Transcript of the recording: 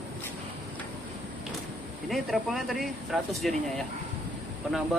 Ini travelnya tadi 100 jadinya ya. Penambah.